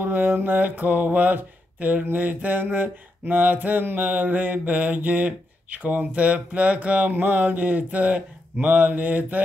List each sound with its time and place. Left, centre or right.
0.0 s speech: right
2.0 s mantra: right